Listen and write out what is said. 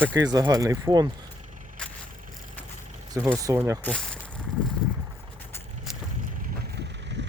Такий загальний фон цього соняху.